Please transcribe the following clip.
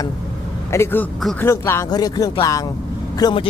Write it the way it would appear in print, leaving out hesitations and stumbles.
อันนี้คือเครื่องกลางเขาเรียกเครื่องกลาง เครื่องมันจะ